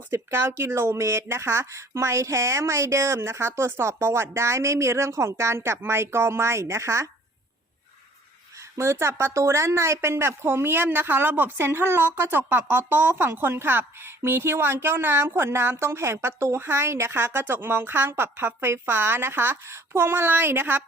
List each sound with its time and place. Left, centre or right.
0.1 s speech: right
8.8 s a woman's voice: right